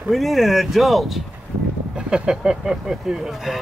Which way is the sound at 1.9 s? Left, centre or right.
Centre.